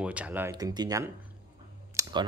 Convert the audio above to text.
Ngồi trả lời từng tin nhắn. Còn.